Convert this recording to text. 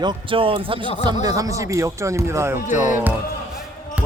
역전 33대 32 역전입니다. 역전.